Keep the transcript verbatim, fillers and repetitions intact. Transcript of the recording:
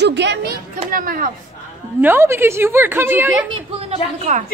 You get me coming out of my house? No, because you weren't coming out. Did you get me pulling up in the car?